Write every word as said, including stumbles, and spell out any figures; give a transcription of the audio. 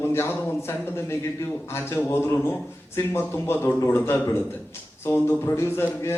ಒಂದ್ ಯಾವ್ದೋ ಒಂದು ಸಣ್ಣದ ನೆಗೆಟಿವ್ ಆಚೆ ಹೋದ್ರೂ ಸಿನಿಮಾ ತುಂಬಾ ದೊಡ್ಡ ಹೊಡೆತ ಬೀಳುತ್ತೆ. ಸೊ ಒಂದು ಪ್ರೊಡ್ಯೂಸರ್ಗೆ.